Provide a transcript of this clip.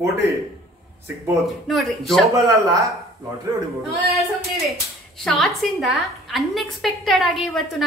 ಕೋಟಿ ಸಿಗ್ಬೋದು. ನೋಡ್ರಿ, ಜೋಬಲ್ಲ ಲಾಟ್ರಿ ಹೊಡಿಬೋದು. ಸುಮ್ಮನೆ ಶಾರ್ಟ್ಸ್ ಇಂದ ಅನ್ಎಕ್ಸ್ಪೆಕ್ಟೆಡ್ ಆಗಿ ಇವತ್ತು.